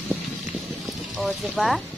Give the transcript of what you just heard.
O, di ba?